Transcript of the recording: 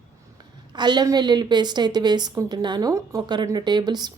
అల్లం వెల్లుల్లి పేస్ట్ అయితే వేసుకుంటున్నాను ఒక 2 టేబుల్.